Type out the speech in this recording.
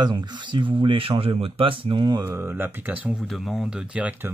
Donc si vous voulez changer le mot de passe, sinon l'application vous demande directement.